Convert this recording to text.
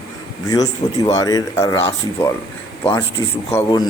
বৃহস্পতিবারের রাশিফল। পাঁচটি সুখবর।